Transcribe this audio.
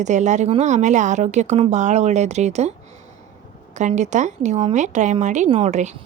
ಇದು ಎಲ್ಲರಿಗೂ, ಆಮೇಲೆ ಆರೋಗ್ಯಕ್ಕೂ ಭಾಳ ಒಳ್ಳೇದ್ರಿ ಇದು. ಖಂಡಿತ ನೀವೊಮ್ಮೆ ಟ್ರೈ ಮಾಡಿ ನೋಡಿರಿ.